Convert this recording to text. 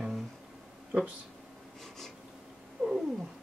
Oops. Ooh.